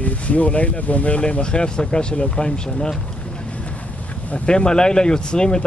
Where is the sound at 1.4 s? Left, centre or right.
Left.